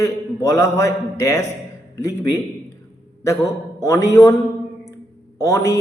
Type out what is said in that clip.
বলা হয় ড্যাশ, লিখবে দেখো অনিয়ন।